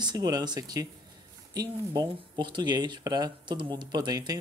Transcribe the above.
Segurança aqui em bom português para todo mundo poder entender.